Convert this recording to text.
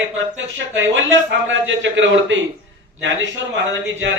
प्रत्यक्ष कैवल्य साम्राज्य चक्रवर्ती ज्ञानेश्वर महाराजांनी ज्या.